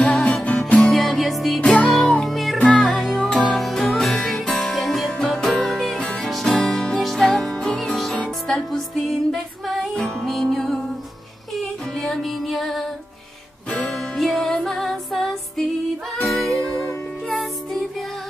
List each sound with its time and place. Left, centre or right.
0.0 s music: centre
0.7 s music: centre
1.6 s music: centre
2.2 s music: centre
2.6 s music: centre
12.0 s music: centre
13.7 s music: centre
14.1 s music: centre